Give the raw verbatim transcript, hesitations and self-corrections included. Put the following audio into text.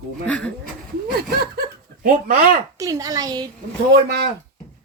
กูแม่ง หุบมา กลิ่นอะไร มันโชยมา